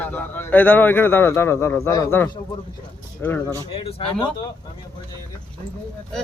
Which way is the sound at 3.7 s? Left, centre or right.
Centre.